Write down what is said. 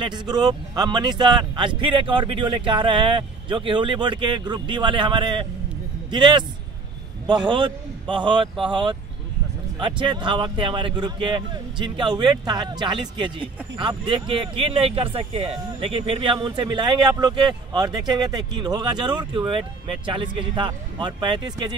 Athletics group, हम Manish sir आज फिर एक और वीडियो लेकर आ रहे हैं जो कि हुबली बोर्ड के ग्रुप डी वाले हमारे दिनेश बहुत बहुत बहुत अच्छे धावक थे हमारे ग्रुप के, जिनका वेट था 40 केजी। आप देख के यकीन नहीं कर सकते हैं, लेकिन फिर भी हम उनसे मिलाएंगे आप लोग के और देखेंगे तो यकीन होगा जरूर कि वेट में 40 केजी था और 35 केजी।